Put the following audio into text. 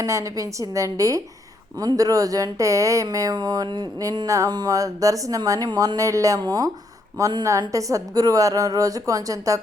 అనిపించిందండి. ముందు రోజు అంటే మేము నిన్న దర్శనం అని మొన్న వెళ్ళాము. మొన్న అంటే సద్గురువారం రోజు కొంచెం తక్కువ.